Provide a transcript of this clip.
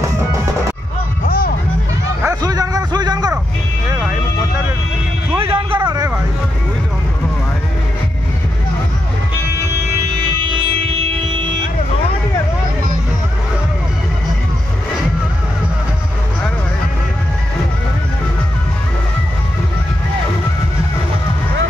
ଆରେ switch on କର, switch on କର। ଏ ଭାଇ, ମୁଁ ପଚାରି, ସୁଇଚ୍ ଅନ୍ କର ରେ ଭାଇ, ସୁଇଚ୍ ଅନ୍ କର ଭାଇ। ଆରେ ଭାଇ।